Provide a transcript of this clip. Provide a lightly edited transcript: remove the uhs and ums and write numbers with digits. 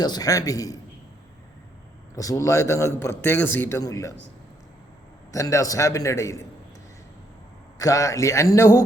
അസ്ഹാബിഹി. റസൂലുള്ളാഹി തങ്ങൾക്ക് പ്രത്യേക സീറ്റൊന്നുമില്ല തന്റെ അസ്ഹാബിന്റെ ഇടയിൽ. ലിഅന്നഹു.